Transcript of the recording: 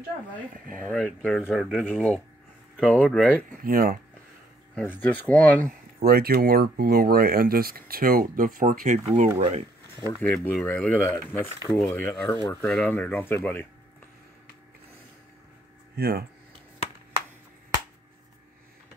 Good job, buddy. All right, there's our digital code, right? Yeah. There's disc one. Regular Blu-ray and disc 2, the 4K Blu-ray. 4K Blu-ray. Look at that. That's cool. They got artwork right on there, don't they, buddy? Yeah.